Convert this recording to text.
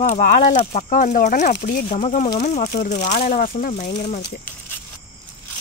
வாழை பக்கம் வந்த உடனே அப்படியே கம கம கமன்னு வாசம் வருது. வாழை இலை வாசம் தான் பயங்கரமாக இருக்குது.